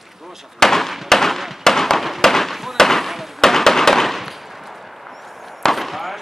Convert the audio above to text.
Τόσα.